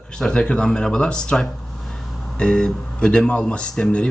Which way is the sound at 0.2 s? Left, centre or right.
Centre.